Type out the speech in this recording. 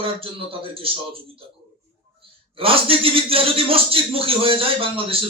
করার জন্য তাদেরকে সহযোগিতা করুন। রাজনীতিবিদরা যদি মসজিদমুখী হয়ে যায়, বাংলাদেশে।